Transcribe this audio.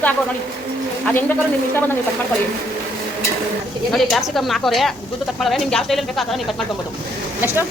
ಹಾಕೋ ನೋಡಿ, ಅದು ಹೆಂಗ್ ಬೇಕಾದ್ರೂ ನಿಮ್ಗೆ ಇಷ್ಟ ಬಂದಂಗೆ ನೀವು ಕಟ್ ಮಾಡ್ಕೊಳ್ಳಿ. ನೋಡಿ, ಕ್ಯಾಪ್ಸಿಕಮ್ ಹಾಕೋರೆ, ದುಡ್ಡು ಕಟ್ ಮಾಡೋರೆ. ನಿಮ್ಗೆ ಯಾವ ಸ್ಟೈಲಲ್ಲಿ ಬೇಕೋ ಆ ಥರ ನೀವು ಕಟ್ ಮಾಡ್ಕೊಬೋದು. ನೆಕ್ಸ್ಟ್.